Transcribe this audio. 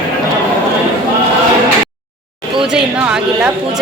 ಪೂಜೆ ಇನ್ನೂ ಆಗಿಲ್ಲ. ಪೂಜೆ.